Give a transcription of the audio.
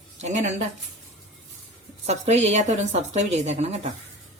എങ്ങനെയുണ്ട്? Subscribe ചെയ്യാത്തവരൊന്ന് subscribe ചെയ്തേക്കണം കേട്ടോ.